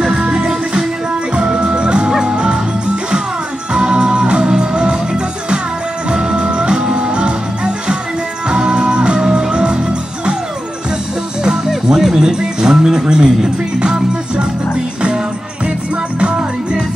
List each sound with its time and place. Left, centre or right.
0.0 s music: right
1.3 s music: right
3.7 s music: right
11.9 s music: centre
12.2 s music: right